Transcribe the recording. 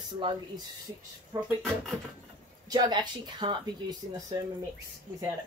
Slug is fixed properly. The jug actually can't be used in the Thermomix without it.